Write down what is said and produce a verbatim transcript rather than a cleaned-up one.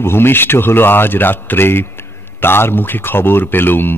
ভূমিষ্ঠ হল আজ রাত্রে, তার মুখে খবর পেলুম।